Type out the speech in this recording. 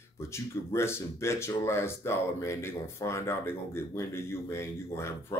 But you could rest and bet your last dollar, man. They're going to find out. They're going to get wind of you, man. You're going to have a problem.